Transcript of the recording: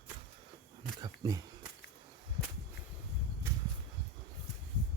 นะครับนี่